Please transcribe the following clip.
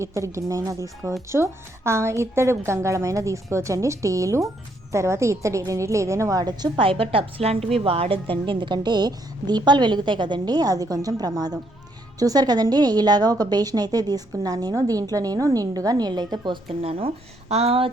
ఇత్తడి గిన్నె అయినా తీసుకోవచ్చు, ఇత్తడి గంగాళమైనా తీసుకోవచ్చు అండి. స్టీలు తర్వాత ఇత్తడి రెండిట్లో ఏదైనా వాడచ్చు. ఫైబర్ టబ్స్ లాంటివి వాడద్దండి, ఎందుకంటే దీపాలు వెలుగుతాయి కదండి, అది కొంచెం ప్రమాదం. చూసారు కదండి, ఇలాగా ఒక బేషన్ అయితే తీసుకున్నాను నేను. దీంట్లో నేను నిండుగా నీళ్ళైతే పోస్తున్నాను.